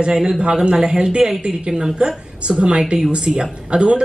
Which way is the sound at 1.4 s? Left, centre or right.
Centre.